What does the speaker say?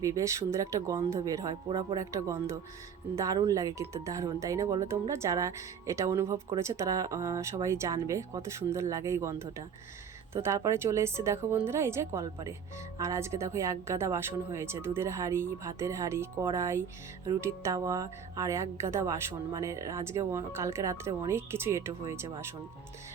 বেশ সুন্দর একটা গন্ধ বের হয়, পোড়া পোড়া একটা গন্ধ, দারুণ লাগে কিন্তু, দারুণ, তাই না বলো তোমরা? যারা এটা অনুভব করেছে তারা সবাই জানবে কত সুন্দর লাগে এই গন্ধটা। তো তারপরে চলে এসছে দেখো বন্ধুরা এই যে কলপারে। আর আজকে দেখো এক গাদা বাসন হয়েছে, দুধের হাঁড়ি, ভাতের হাঁড়ি, কড়াই, রুটির তাওয়া, আর এক গাদা বাসন। মানে আজকে কালকে রাত্রে অনেক কিছু এঁটো হয়েছে বাসন।